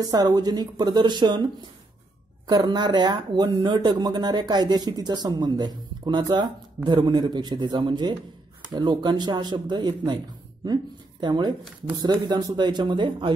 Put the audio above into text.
सार्वजनिक प्रदर्शन करणाऱ्या व न डगमगणाऱ्या कायद्याशी तिचा संबंध आहे. कुणाचा? धर्मनिरपेक्षतेचा. म्हणजे या लोकांशी हा शब्द येत नाही. त्यामुळे दुसरं विधान सुद्धा याच्यामध्ये.